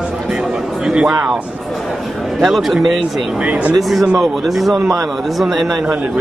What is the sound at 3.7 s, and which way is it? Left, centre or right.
A man's voice, centre.